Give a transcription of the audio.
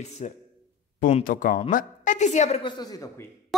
.com e ti si apre questo sito qui.